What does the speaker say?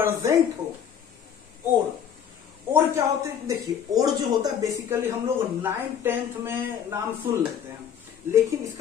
Present हो। और क्या होते हैं, देखिए और जो होता है बेसिकली हम लोग 9th 10th में नाम सुन लेते हैं, लेकिन इसका।